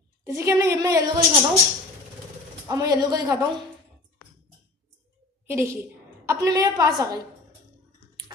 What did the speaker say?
जैसे कि हमने मैं येलो का दिखाता हूँ और मैं येलो का दिखाता हूँ। ये देखिए अपने मेरे पास आ गई।